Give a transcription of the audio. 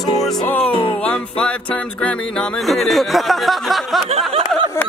Tours. Oh, I'm 5 times Grammy nominated.